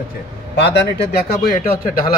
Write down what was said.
পাদানিটা দেখাবো, এটা হচ্ছে ঢালা।